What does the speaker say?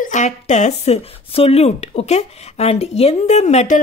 Act as solute, okay? And எந்த metal